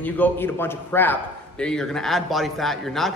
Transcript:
You go eat a bunch of crap, you're gonna add body fat, you're not